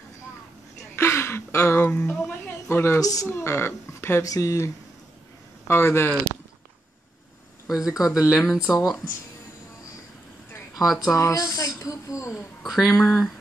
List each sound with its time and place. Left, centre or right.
0.9 s a sound: left
1.9 s speech: centre
2.4 s a sound: left
3.0 s speech: left
3.3 s speech: left
4.2 s speech: left
7.6 s speech: centre
11.1 s speech: left
12.6 s speech: centre
13.0 s speech: centre